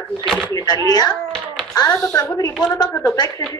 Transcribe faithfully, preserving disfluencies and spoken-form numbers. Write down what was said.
μουσική στην Ιταλία. Άρα το τραγούδι λοιπόν όταν θα το παίξεις εσύ.